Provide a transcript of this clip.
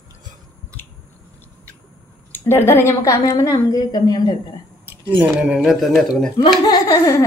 ᱰᱷᱮᱨ ᱫᱷᱟᱨᱟᱧ ᱮᱢ ᱠᱟᱜ ᱢᱮᱭᱟ, ᱢᱟᱱᱮ ᱟᱢ ᱜᱮ ᱠᱟᱹᱢᱤᱭᱟᱢ ᱰᱷᱮᱨ ᱫᱷᱟᱨᱟ᱾ ᱱᱮ, ᱱᱮ, ᱱᱮ, ᱱᱮ, ᱱᱮ ᱛᱚᱵᱮ ᱱᱮ᱾